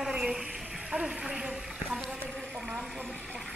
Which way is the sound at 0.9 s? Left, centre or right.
Right.